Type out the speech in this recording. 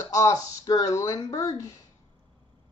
Oscar Lindberg.